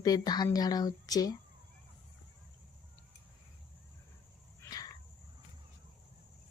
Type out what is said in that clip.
ধান ঝাড়া হচ্ছে।